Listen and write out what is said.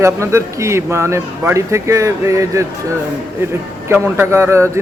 আপনাদের কি মানে বাড়ি থেকে এই যে কেমন টাকার?